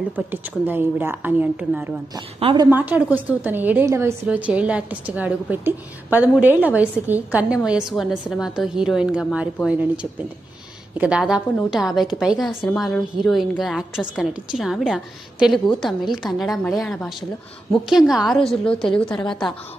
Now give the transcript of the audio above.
పట్టించుకుందా ఈవిడ అని అంటున్నారు అంతా. ఆవిడ మాట్లాడుకొస్తూ తన 7 ఏళ్ల వయసులో చైల్డ్ ఆర్టిస్ట్గా అడుగుపెట్టి 13 ఏళ్ల వయసుకి కన్నె వయసు అన్న సినిమాతో హీరోయిన్గా మారిపోయానని చెప్పింది. ఇక దాదాపు 150కి పైగా సినిమాలలో హీరోయిన్గా, యాక్ట్రెస్గా నటించిన ఆవిడ తెలుగు, తమిళ్, కన్నడ, మలయాళ భాషల్లో, ముఖ్యంగా ఆ రోజుల్లో తెలుగు తర్వాత